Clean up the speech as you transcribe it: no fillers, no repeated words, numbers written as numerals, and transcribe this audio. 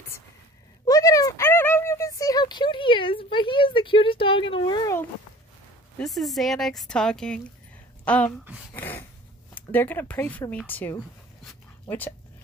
Look at him. I don't know if you can see how cute he is, but he is the cutest dog in the world. This is Xanax talking. They're going to pray for me too, which